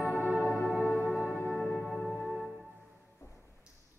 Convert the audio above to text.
(no speech)